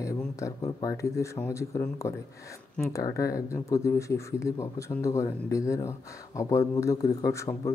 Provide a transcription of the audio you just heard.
এবং তারপর পার্টিতে সামাজিকীকরণ করে। কার্টার একজন প্রতিবেশী ফিলিপ অপছন্দ করেন। ডেলের অপরাধমূলক রেকর্ড সম্পর্কে।